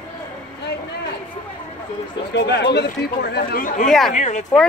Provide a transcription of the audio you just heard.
Let's go back. Some of the people are heading out. Yeah. Here, let's We're